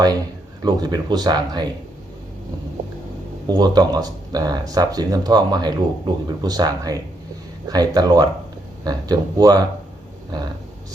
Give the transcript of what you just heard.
ยลูกสิเป็นผู้สร้างให้ ปู่ต้องเอา ทรัพย์สินเงินทองมาให้ลูก ลูกสิเป็นผู้สร้างให้ ให้ตลอด จนกว่า